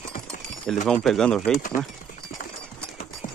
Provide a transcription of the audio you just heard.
Eles vão pegando o jeito, né?